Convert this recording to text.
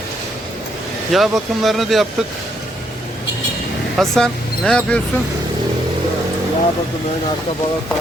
Yağ bakımlarını da yaptık. Hasan, ne yapıyorsun? Yağ bakımı, ön arka balata.